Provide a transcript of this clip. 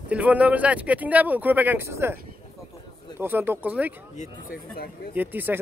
Telefon nomeringizni aytib keting-da, bu ko'p ekan sizda. 99lik 788. 780.